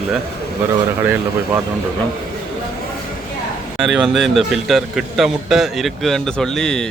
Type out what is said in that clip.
இல்லை, வேறு வேறு கடைகளில் போய் பார்த்துட்டு இருக்கிறோம். மாதிரி வந்து இந்த ஃபில்டர் கிட்ட முட்டை இருக்குன்னு சொல்லி.